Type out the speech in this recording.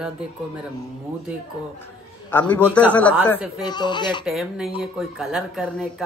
देखो, मेरा मुंह देखो। अम्मी बोलते हैं ऐसा लगता है सफेद हो गया, टाइम नहीं है कोई कलर करने का।